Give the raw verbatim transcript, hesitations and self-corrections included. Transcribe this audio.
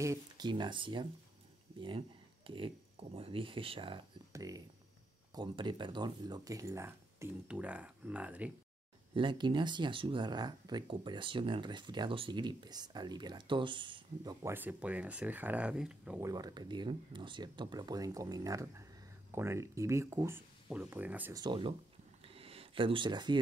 Equinácea, bien, que como les dije ya pre, compré, perdón, lo que es la tintura madre. La equinácea ayuda a la recuperación en resfriados y gripes, alivia la tos, lo cual se pueden hacer jarabe, lo vuelvo a repetir, ¿no es cierto? Pero pueden combinar con el hibiscus o lo pueden hacer solo. Reduce la fiebre.